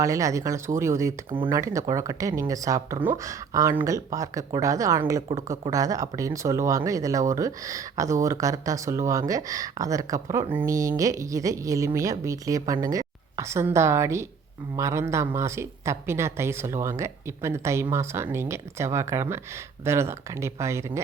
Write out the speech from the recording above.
காலையில் அதிகாலை சூரிய உதயத்துக்கு முன்னாடி இந்த கொழுக்கட்டையை நீங்கள் சாப்பிட்றணும். ஆண்கள் பார்க்கக்கூடாது, ஆண்களுக்கு கொடுக்கக்கூடாது அப்படின்னு சொல்லுவாங்க. இதில் அது ஒரு கருத்தாக சொல்லுவாங்க. அதற்கப்புறம் நீங்கள் இதை எளிமையாக வீட்டிலையே பண்ணுங்கள். அசந்தாடி மறந்தா மாசி தப்பினா தை சொல்லுவாங்க. இப்போ இந்த தை மாதம் நீங்கள் செவ்வாய்க்கிழமை விரதம் கண்டிப்பாக இருங்க.